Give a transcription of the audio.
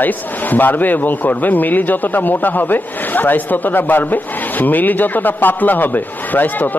Price বাড়বে এবং করবে। মিলি যতটা মোটা হবে প্রাইস ততটা বাড়বে, মিলি যতটা পাতলা হবে প্রাইস ততটা।